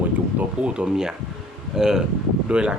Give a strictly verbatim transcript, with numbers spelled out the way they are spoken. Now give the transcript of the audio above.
หัวจุกตัวผู้ตัวเมีย เออ โดยหลัก